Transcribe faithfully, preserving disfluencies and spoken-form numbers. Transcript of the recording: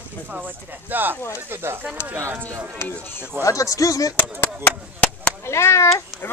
Forward to that. Da, da. Excuse me. Hello.